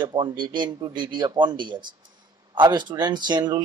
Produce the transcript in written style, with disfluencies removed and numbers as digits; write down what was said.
Upon dt into dt upon dx। अब student chain rule.